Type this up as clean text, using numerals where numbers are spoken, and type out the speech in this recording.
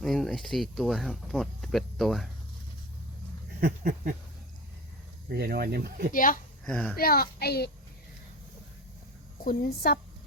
นี่สี่ตัวทั้งหมด11ตัว ไม่ใช่น้อยนี่ เดี๋ยว อ่า แล้วไอ้ ขุนทรัพย์